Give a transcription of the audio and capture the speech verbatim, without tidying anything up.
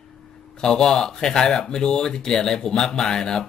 เขาก็คล้ายๆแบบไม่รู้ว่าจะเกลียดอะไรผมมากมายนะครับ